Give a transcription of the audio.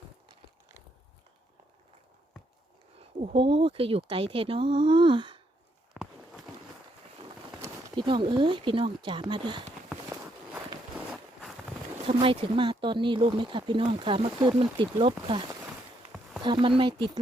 โอ้โห คืออยู่ไกลแท้เนาะ พี่น้องเอ้ย พี่น้องจ๋ามาเด้อ ทำไมถึงมาตอนนี้รู้ไหมคะพี่น้องคะ เมื่อคืนมันติดลบค่ะ ถ้ามันไม่ติด